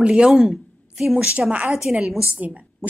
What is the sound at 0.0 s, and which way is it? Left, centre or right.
Speech, centre.